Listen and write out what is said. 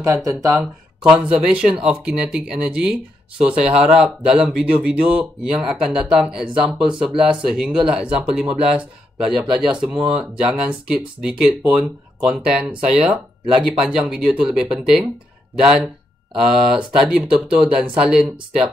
Tentang conservation of kinetic energy. So saya harap dalam video-video yang akan datang, example 11 sehinggalah example 15, pelajar-pelajar semua jangan skip sedikit pun konten saya. Lagi panjang video tu lebih penting dan study betul-betul dan salin setiap.